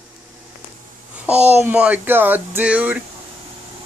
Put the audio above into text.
Oh my god, dude.